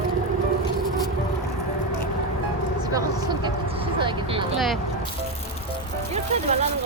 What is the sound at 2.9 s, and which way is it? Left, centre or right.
Speech, centre.